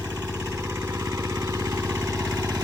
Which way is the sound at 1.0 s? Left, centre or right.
Right.